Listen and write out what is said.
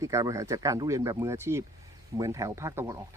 ที่การบริหารจัดการทุเรียนแบบมืออาชีพเหมือนแถวภาคตะวันออก